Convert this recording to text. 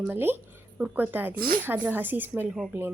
ಹುರ್ಕೋತಾ ಇದ್ದೀನಿ, ಅದರ ಹಸಿ ಸ್ಮೆಲ್ ಹೋಗಲಿ.